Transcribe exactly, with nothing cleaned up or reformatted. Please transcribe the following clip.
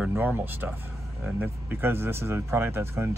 Normal stuff. And if, because this is a product that's going